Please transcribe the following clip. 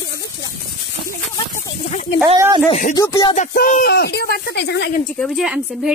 ᱮ ᱭᱟ, ᱦᱤᱡᱩᱜ ᱯᱮᱭᱟ ᱫᱮᱠᱷᱥᱮ᱾ ᱵᱷᱤᱰᱤᱭᱳ ᱵᱟᱫ ᱠᱟᱛᱮ ᱡᱟᱦᱟᱱᱟᱜ ᱜᱮᱢ ᱪᱤᱠᱟᱹ, ᱵᱩᱡᱷᱟᱹᱣ ᱮᱢ ᱥᱮ?